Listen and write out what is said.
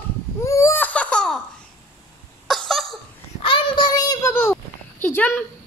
Whoa! Oh, unbelievable! He jumped.